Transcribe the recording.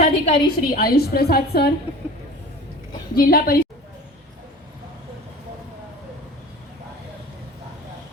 अधिकारी श्री आयुष प्रसाद सर, जिल्हा परिषद.